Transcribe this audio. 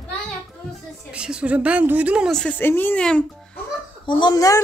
Ben yaptım sesi. Bir şey soracağım. Ben duydum ama ses, eminim. Allah'ım, nerede?